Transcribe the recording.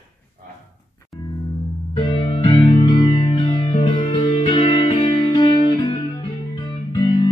All right.